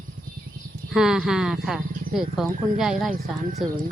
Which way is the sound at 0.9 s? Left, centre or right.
Centre.